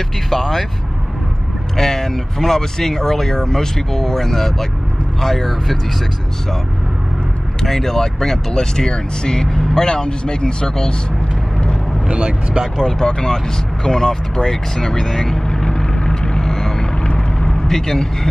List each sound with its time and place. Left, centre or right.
0.3 s speech: centre
1.8 s speech: centre
7.6 s speech: centre; by 11.0 s left
12.1 s speech: right
12.8 s speech: left
16.3 s vehicle: centre
17.4 s speech: left